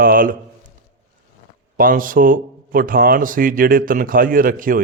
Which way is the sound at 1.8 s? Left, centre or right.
Right.